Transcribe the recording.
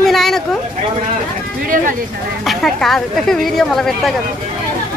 మీ నాయనకు video call చేసినారా? కాదు, video మళ్ళీ పెడతా కదా.